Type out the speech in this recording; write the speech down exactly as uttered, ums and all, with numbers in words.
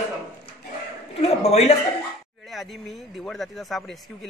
तुला बैलाच वेळेआधी मी दिवड जातीचा shop rescue केला.